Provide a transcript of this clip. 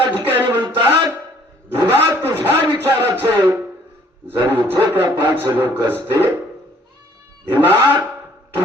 ठिकाणी म्हणतात, भीमा, तुझ्या विचाराचे जर इथे का पाच लोक असते, भीमा.